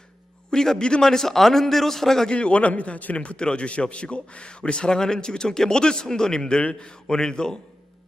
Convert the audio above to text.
우리가 믿음 안에서 아는 대로 살아가길 원합니다. 주님 붙들어 주시옵시고 우리 사랑하는 지구촌교회 모든 성도님들 오늘도